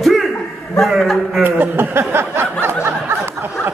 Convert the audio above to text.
No, no.